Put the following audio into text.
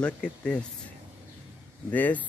Look at this. This